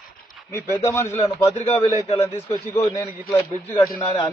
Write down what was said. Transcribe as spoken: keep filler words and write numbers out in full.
మీ పెద్ద మనుషులను, పత్రికా విలేకరులను తీసుకొచ్చి, ఇగో నేను ఇట్లా బ్రిడ్జ్ కట్టినా అని.